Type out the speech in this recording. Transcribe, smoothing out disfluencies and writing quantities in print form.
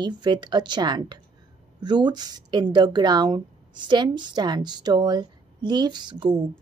With a chant. Roots in the ground, stem stands tall, leaves go.